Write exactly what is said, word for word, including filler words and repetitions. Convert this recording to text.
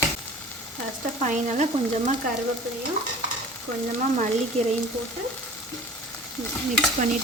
லாஸ்ட்டாக ஃபைனலாக கொஞ்சமாக கருவேப்பிலையும் கொஞ்சமாக மல்லிக்கீரையும் போட்டு மிக்ஸ் பண்ணிவிட்டு.